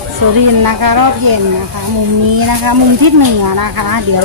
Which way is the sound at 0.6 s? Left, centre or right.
Right.